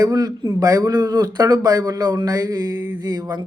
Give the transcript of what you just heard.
Bible చూస్తాడు, బైబుల్లో ఉన్నాయి ఇది.